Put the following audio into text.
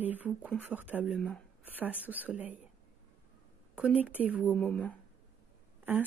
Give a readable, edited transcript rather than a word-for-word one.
Installez-vous confortablement face au soleil. Connectez-vous au moment.